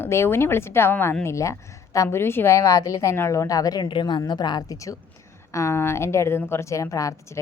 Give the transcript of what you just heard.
ദേവുവിനെ വിളിച്ചിട്ട് അവൻ വന്നില്ല. തമ്പുരു ശിവായ വാതിലിൽ തന്നെ ഉള്ളതുകൊണ്ട് അവർ രണ്ടുപേരും വന്ന് പ്രാർത്ഥിച്ചു. എന്റെ അടുത്ത് നിന്ന് കുറച്ച് നേരം പ്രാർത്ഥിച്ചിട്ട്.